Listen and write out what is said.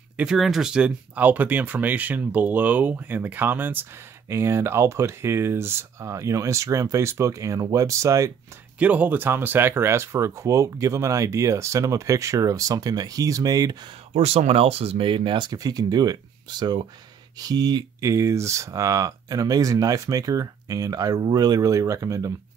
If you're interested, I'll put the information below in the comments, and I'll put his Instagram, Facebook, and website. Get a hold of Thomas Hacker, ask for a quote, give him an idea, send him a picture of something that he's made or someone else has made, and ask if he can do it. So he is an amazing knife maker, and I really, really recommend him.